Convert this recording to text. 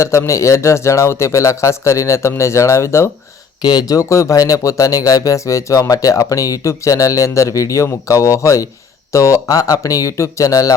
તમને એડ્રેસ જણાવું તે પહેલાં ખાસ કરીને તમને જણાવી દઉં કે જો કોઈ ભાઈને પોતાની ગાય ભેંસ વેચવા માટે આપણી યુટ્યુબ ચેનલની અંદર વિડીયો મુકાવવો હોય તો આ આપણી યુટ્યુબ ચેનલના.